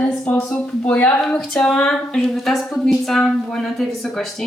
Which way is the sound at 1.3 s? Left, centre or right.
Centre.